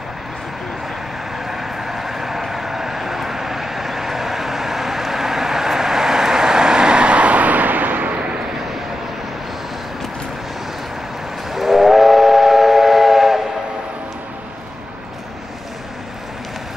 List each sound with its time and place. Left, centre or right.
1.4 s vehicle: centre; by 8.2 s right
8.2 s vehicle: right
11.5 s train: centre